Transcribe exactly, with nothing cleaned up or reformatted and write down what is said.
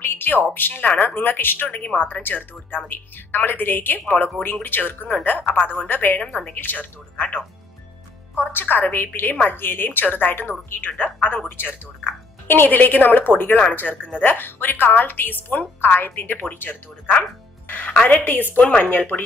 Completely ഓപ്ഷണലാണ്, നിങ്ങൾക്ക് ഇഷ്ടമുണ്ടെങ്കിൽ മാത്രം ചേർത്ത് കൊടുത്താൽ മതി. നമ്മൾ ഇതിലേക്ക് മുളക് പൊടിയും കൂടി ചേർക്കുന്നുണ്ട്, അപ്പൊ അതുകൊണ്ട് വേണമെന്നുണ്ടെങ്കിൽ ചേർത്ത് കൊടുക്കാം കേട്ടോ. കുറച്ച് കറിവേപ്പിലയും മല്ലിയിലയും ചെറുതായിട്ട് നുറുക്കിയിട്ടുണ്ട്, അതും കൂടി ചേർത്ത് കൊടുക്കാം. ഇനി ഇതിലേക്ക് നമ്മൾ പൊടികളാണ് ചേർക്കുന്നത്. ഒരു കാൽ ടീസ്പൂൺ കായത്തിന്റെ പൊടി ചേർത്ത് കൊടുക്കാം. അര ടീസ്പൂൺ മഞ്ഞൾപ്പൊടി.